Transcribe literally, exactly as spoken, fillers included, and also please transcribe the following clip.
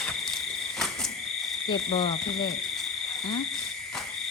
เจ็บบ่พี่เล็ก ฮะ